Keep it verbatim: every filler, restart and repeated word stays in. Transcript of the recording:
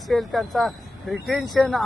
असेल, त्यांचा रिटेन्शन.